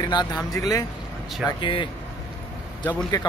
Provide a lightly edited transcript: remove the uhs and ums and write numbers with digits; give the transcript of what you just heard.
बद्रीनाथ धाम जी के लिए। अच्छा। ताकि जब उनके।